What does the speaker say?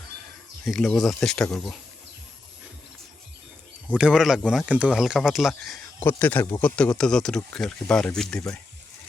এগুলো বোঝার চেষ্টা করব। উঠে পড়ে লাগবো না, কিন্তু হালকা পাতলা করতে থাকবো, করতে করতে যতটুকু আর কি বাড়ে, বৃদ্ধি পায়।